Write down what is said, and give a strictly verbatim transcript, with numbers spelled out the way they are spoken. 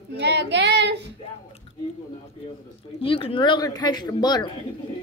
Now, guys, you can really taste the butter.